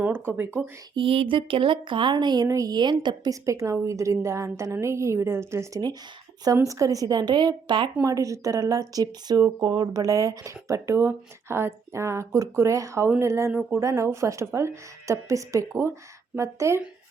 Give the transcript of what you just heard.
ನೋಡ್ಕೋಬೇಕು. ಇದಕ್ಕೆಲ್ಲ ಕಾರಣ ಏನು, ಏನು ತಪ್ಪಿಸ್ಬೇಕು ನಾವು ಇದರಿಂದ ಅಂತ ನಾನು ಈ ವಿಡಿಯೋದಲ್ಲಿ ತಿಳಿಸ್ತೀನಿ. ಸಂಸ್ಕರಿಸಿದ ಅಂದರೆ ಪ್ಯಾಕ್ ಮಾಡಿರ್ತಾರಲ್ಲ ಚಿಪ್ಸು, ಕೋಡ್ಬಳೆ, ನಿಪ್ಪಟ್ಟು, ಕುರ್ಕುರೆ, ಅವನ್ನೆಲ್ಲನೂ ಕೂಡ ನಾವು first of all ತಪ್ಪಿಸಬೇಕು. ಮತ್ತು.